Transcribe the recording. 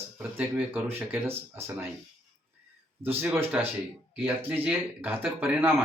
प्रत्येक वेळी करू शकेलच असं नाही. दुसरी गोष्ट अशी की यातले जे घातक परिणाम.